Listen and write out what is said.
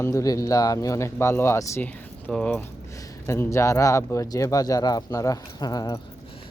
আলহামদুলিল্লাহ, আমি অনেক ভালো আছি। তো যারা যে বা যারা আপনারা।